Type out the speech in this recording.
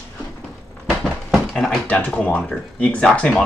An identical monitor. The exact same monitor.